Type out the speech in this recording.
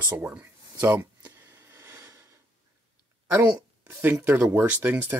Worm. So I don't think they're the worst things to